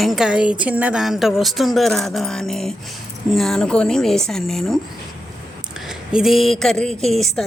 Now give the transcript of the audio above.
ఇంకా ఈ చిన్న దాంట్లో వస్తుందో రాదో అని అనుకొని వేసాను నేను. ఇది కర్రీకి ఇస్తారు.